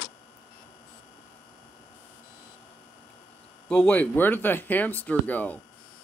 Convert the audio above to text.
But wait, where did the hamster go?